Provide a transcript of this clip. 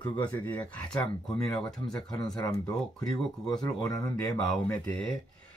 그것에 대해 가장 고민하고 탐색하는 사람도, 그리고 그것을 원하는 내 마음에 대해.